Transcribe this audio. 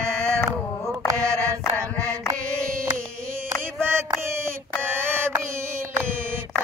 ओ कृष्ण जी बकीत भी।